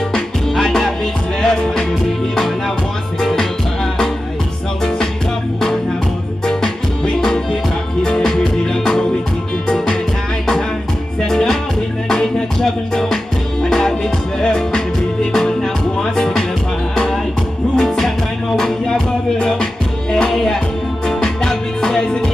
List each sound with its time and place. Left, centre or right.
0.1 s music: centre
3.2 s music: centre
6.4 s music: centre
11.1 s music: centre
17.7 s music: centre